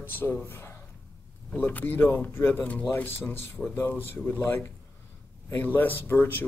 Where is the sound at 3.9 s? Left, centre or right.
Left.